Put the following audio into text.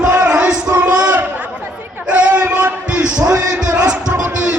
High school মাঠ, এই মাঠটি শহীদ রাষ্ট্রপতি।